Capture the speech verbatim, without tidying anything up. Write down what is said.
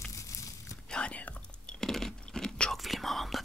Yani çok film havamda.